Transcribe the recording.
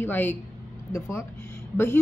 Like, the fuck? But he